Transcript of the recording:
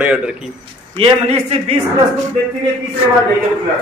अडर की। ये मनीष जी 20 प्लस दूध देती है, तीसरे बार गई है।